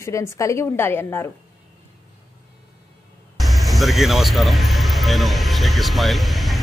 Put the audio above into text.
Insurance కలిగి ఉండాలి అన్నారు. అందరికీ నమస్కారం. నేను షేక్ ఇస్మాయిల్.